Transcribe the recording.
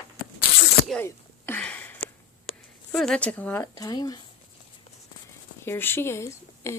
Okay, guys. Oh, that took a lot of time. Here she is.